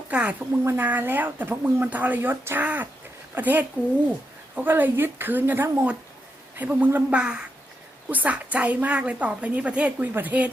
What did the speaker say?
กาสพวกมึงมานานแล้ว แต่พวกมึงมันทรยศชาติ ประเทศกูเขาก็เลยยึดคืนกันทั้งหมด ให้พวกมึงลำบาก กูสะใจมากเลยต่อไปนี้ประเทศกูอีกประเทศ